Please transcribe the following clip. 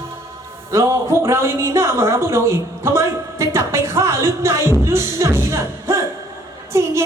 หลอกพวกเรายังมีหน้ามาหาพวกเราอีกทำไมจะจับไปฆ่าหรือไงหรือไงล่ะฮะ ใจเย็น